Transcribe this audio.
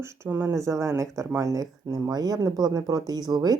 Що в мене зелених нормальних немає. Я б не була б не проти її зловити.